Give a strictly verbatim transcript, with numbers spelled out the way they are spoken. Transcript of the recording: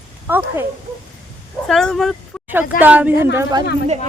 Okay, चला, तुम्हाला शकता आम्ही सेंट्रल पार्कमध्ये.